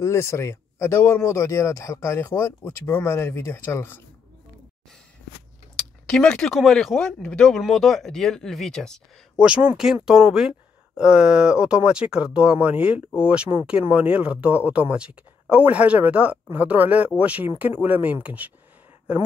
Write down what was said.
لليسريه. هذا هو الموضوع ديال هذه الحلقة الاخوان، وتبعوا معنا الفيديو حتى الآخر. كما قلت لكم الاخوان، نبداو بالموضوع ديال ال vitesse. واش ممكن طوموبيل اوتوماتيك ردوها manuel، واش ممكن manuel ردوها اوتوماتيك؟ أول حاجة بعدا نهضروا على واش يمكن ولا ما يمكنش.